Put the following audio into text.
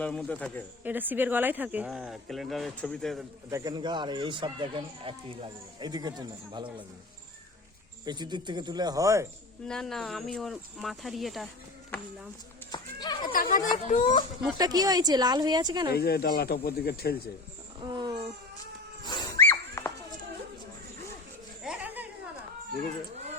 মধ্যে থাকে। এটা শিবের গলায় থাকে। হ্যাঁ, ক্যালেন্ডারের ছবিতে দেখেন গা, আর এই সব দেখেন একই লাগবে। এইদিকে তুলেন, ভালো লাগবে। পেছন দিক থেকে তুলে হয়। না না, আমি ওর মাথার ইয়েটা তুললাম। একটু মুখটা কি হয়েছে, লাল হয়ে আছে কেন? এই যে ডালাটা উপর দিকে ঠেলছে। ও। দেখেছো?